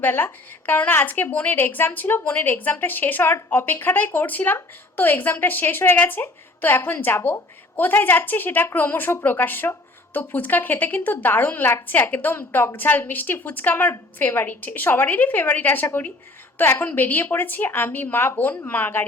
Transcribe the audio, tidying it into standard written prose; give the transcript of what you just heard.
বেলা, কেননা আজকে বোনের এক্সাম ছিল, বোনের এক্সামটা শেষ হওয়ার অপেক্ষাটাই করছিলাম। তো এক্সামটা শেষ হয়ে গেছে, তো এখন যাব। কোথায় যাচ্ছি সেটা ক্রমশ প্রকাশ্য। তো ফুচকা খেতে কিন্তু দারুণ লাগছে, একদম টকঝাল মিষ্টি ফুচকা আমার ফেভারিট, সবারই ফেভারিট আশা করি। তো এখন বেরিয়ে পড়েছি আমি, মা, বোন, মা গাড়ি।